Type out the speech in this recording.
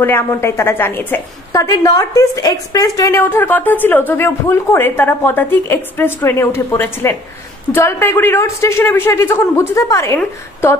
বলে এমনটাই তারা জানিয়েছে। তাদের north east express ট্রেনে ওঠার কথা ছিল, যদিও ভুল করে তারা পদাতিক এক্সপ্রেস ট্রেনে উঠে পড়েছিলেন। জলপাইগুড়ি রোড স্টেশনে বিষয়টি যখন বুঝতে পারেন,